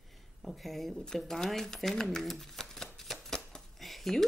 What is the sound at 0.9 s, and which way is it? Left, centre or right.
Speech, centre.